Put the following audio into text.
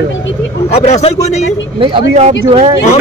अब रास्ता ही कोई नहीं है। नहीं, अभी आप जो है।